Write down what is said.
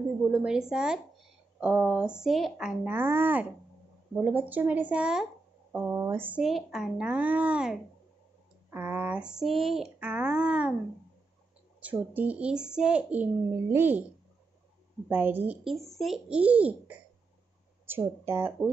भी बोलो मेरे साथ। अ से अनार। बोलो बच्चों मेरे साथ। अ से अनार, आ से आम, छोटी ई से इमली, बड़ी ई से ईख, छोटा उ।